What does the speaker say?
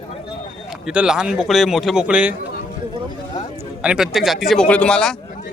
इथं लहान बोकडे, मोठे बोकडे आणि प्रत्येक जातीचे बोकडे तुम्हाला.